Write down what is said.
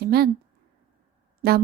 지만.